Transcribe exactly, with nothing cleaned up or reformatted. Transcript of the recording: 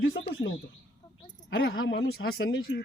दिसतच नव्हतं. अरे, हा माणूस, हा संन्यासी.